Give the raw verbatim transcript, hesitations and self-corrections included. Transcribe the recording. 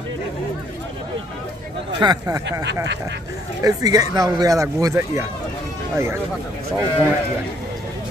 Esse não, era gorda aí, ó. Aí, ó. Só o bom aqui, ó.